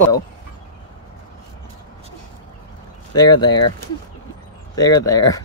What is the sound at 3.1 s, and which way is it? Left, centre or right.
Speech, centre.